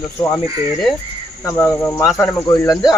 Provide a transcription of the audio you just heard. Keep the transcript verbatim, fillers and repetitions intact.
இந்த சுவாமி பேர் நம்ம மாசாணியம்மன் கோயிலேருந்து.